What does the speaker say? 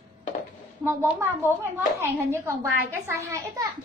1434 em hết hàng, hình như còn vài cái size 2X á.